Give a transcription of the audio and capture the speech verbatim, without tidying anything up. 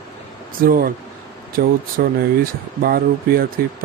ધ્રોલ ચૌદસો ને વીસ બાર રૂપિયાથી.